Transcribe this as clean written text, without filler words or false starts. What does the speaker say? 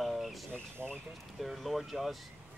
Snakes swallowing things, but their lower jaws.